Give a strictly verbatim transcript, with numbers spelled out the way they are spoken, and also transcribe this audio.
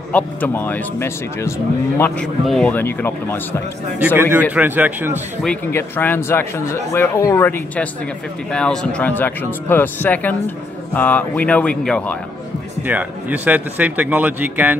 Optimize messages much more than you can optimize state. So we You can do get, transactions. We can get transactions. We're already testing at fifty thousand transactions per second. Uh, we know we can go higher. Yeah, you said the same technology can